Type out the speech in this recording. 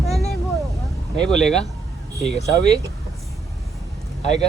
मैं नहीं बोलूंगा. नहीं बोलेगा? ठीक है. सावी, हाय कर.